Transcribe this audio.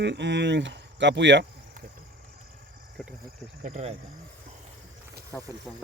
कापूया. Cutter आहे का?